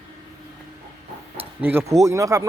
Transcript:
นี่ก็ผุอีกเนาะครับ